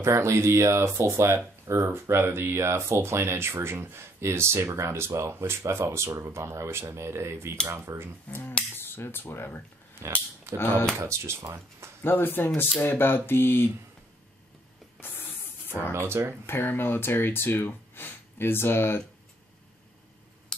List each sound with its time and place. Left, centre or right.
0.0 s speech: right
8.3 s speech: left
10.0 s speech: right
10.6 s speech: left
11.1 s speech: right
12.0 s speech: left
15.0 s spray: left
15.9 s speech: right
16.4 s speech: left